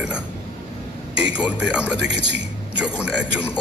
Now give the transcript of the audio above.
না। এই গল্পে আমরা দেখেছি, যখন একজন